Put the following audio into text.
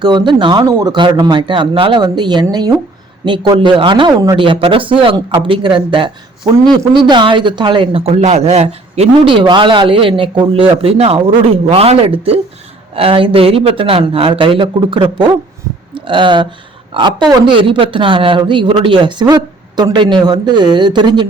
வந்து நானும் ஒரு காரணமாயிட்டேன். அதனால வந்து என்னையும் நீ கொல்லு, ஆனால் உன்னுடைய பரசு அப்படிங்கிற அந்த புனித ஆயுதத்தால் என்னை கொல்லாத, என்னுடைய வாளாலேயே என்னை கொல்லு அப்படின்னு அவருடைய வாள் எடுத்து இந்த எறிபத்தனார் கையில் கொடுக்குறப்போ அப்போ வந்து எறிபத்தனார் வந்து இவருடைய சிவ தொண்டைனை வந்து தெரிஞ்சு.